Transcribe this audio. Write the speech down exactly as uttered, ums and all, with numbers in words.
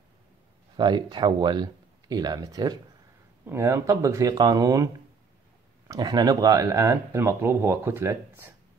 فيتحول إلى متر. نطبق في قانون، إحنا نبغى الآن المطلوب هو كتلة.